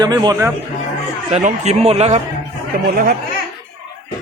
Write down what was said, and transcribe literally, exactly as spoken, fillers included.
ยังไม่หมดนะครับ แต่น้องขิมหมดแล้วครับ จะหมดแล้วครับ